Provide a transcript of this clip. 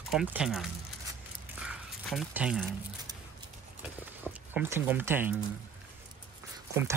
곰탱아, 곰탱아, 곰탱, 곰탱, 곰탕.